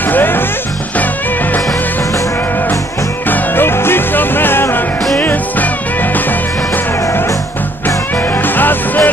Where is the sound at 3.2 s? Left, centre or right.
Left.